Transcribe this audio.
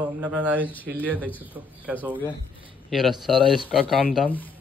हमने अपना नारियल छील लिया, देख सकते हो कैसा हो गया। ये रहा सारा इसका काम धाम।